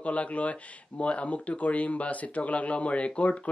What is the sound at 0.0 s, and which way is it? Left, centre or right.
Speech, left.